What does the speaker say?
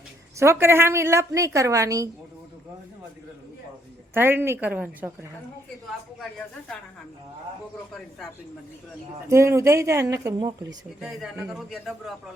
છોકરે હામી લપ નહીં કરવાની, ધૈર નહીં કરવાની છોકરે હામી. હું કીધું આ પુગાડી આવશે ટાણા હામી. ગોગરો કરીને ચા પીને મને નીકળો. ધેણું દઈ જાય, નકર મોકલીશું. દઈ જાય, નકર ઉદ્યા ડબરો આપણો.